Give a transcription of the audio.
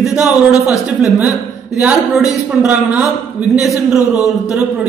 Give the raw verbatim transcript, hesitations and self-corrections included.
இதுதான் அவரோட first film. இது யார் ப்ரொடியூஸ் பண்றாங்கன்னா விக்னேஷ்ன்ற ஒரு ஒருத்தர்.